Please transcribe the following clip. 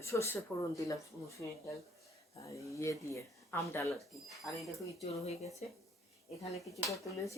সর্ষে ফোড়ন দিলাম মুসুরির ডাল ইয়ে দিয়ে, আম ডাল আর কি। আর এই দেখো ইঁচড় হয়ে গেছে, এখানে কিছুটা তুলেছি।